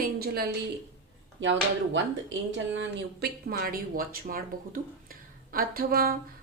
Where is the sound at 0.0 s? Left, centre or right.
Right.